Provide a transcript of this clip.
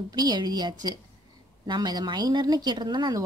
இப்படி எழுதியாச்சு. நம்ம இதை மைனர்னு கேட்டிருந்தோம்னா அந்த.